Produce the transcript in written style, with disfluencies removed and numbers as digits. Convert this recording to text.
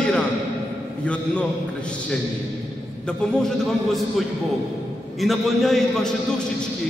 Вера и одно крещение. Да поможет вам Господь Бог и наполняет ваши душечки.